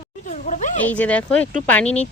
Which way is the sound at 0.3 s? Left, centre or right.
Left.